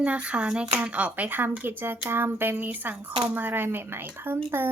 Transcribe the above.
นะคะในการออกไปทำกิจกรรมไปมีสังคมอะไรใหม่ ๆ เพิ่มเติ